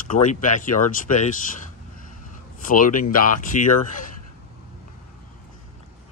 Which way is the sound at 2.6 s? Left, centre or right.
Left.